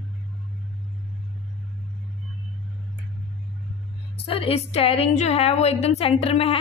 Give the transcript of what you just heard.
Sir steering जो है वो एकदम सेंटर में है।